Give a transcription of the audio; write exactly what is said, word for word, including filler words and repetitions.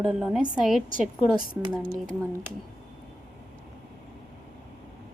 లోనే side check కూడా వస్తుందండి ఇది మనకి.